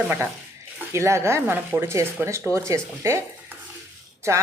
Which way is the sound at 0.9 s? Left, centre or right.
Right.